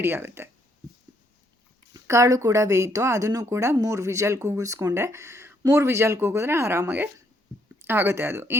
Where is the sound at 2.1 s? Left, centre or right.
Right.